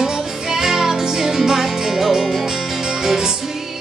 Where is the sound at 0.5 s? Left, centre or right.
Centre.